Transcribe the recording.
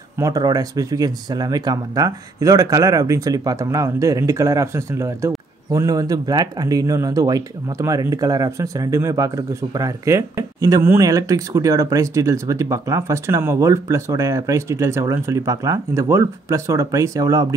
மோட்டரோட specifications எல்லாமே common தான். இதோட கலர் அப்படின்னு சொல்லி பார்த்தோம்னா வந்து ரெண்டு கலர் ஆப்ஷன்ஸில் வருது. ஒன்று வந்து பிளாக் அண்ட் இன்னொன்று வந்து ஒயிட். மொத்தமாக ரெண்டு கலர் ஆப்ஷன்ஸ், ரெண்டுமே பார்க்குறதுக்கு சூப்பராக இருக்குது. இந்த மூணு எலக்ட்ரிக் ஸ்கூட்டியோட ப்ரைஸ் டீட்டெயில்ஸ் பற்றி பார்க்கலாம். ஃபஸ்ட்டு நம்ம வோல்ஃப் ப்ளஸோட ப்ரைஸ் டீட்டெயில்ஸ் எவ்வளோன்னு சொல்லி பார்க்கலாம். இந்த வோல்ஃப் ப்ளஸோட ப்ரைஸ் எவ்வளோ அப்படின்னு.